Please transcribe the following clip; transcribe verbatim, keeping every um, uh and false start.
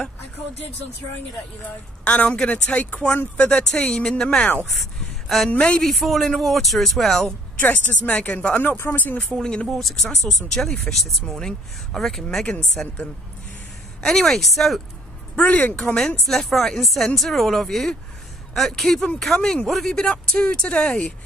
I called dibs on throwing it at you though. And I'm gonna take one for the team in the mouth and maybe fall in the water as well, dressed as Megan. But I'm not promising the falling in the water because I saw some jellyfish this morning. I reckon Megan sent them. Anyway, so brilliant comments, left, right and centre, all of you. Uh, keep 'em coming. What have you been up to today?